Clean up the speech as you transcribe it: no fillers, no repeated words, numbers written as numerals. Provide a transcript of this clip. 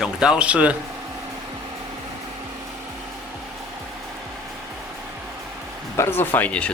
Ciąg dalszy. Bardzo fajnie się